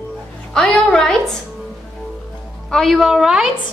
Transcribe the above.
Are you alright? Are you alright?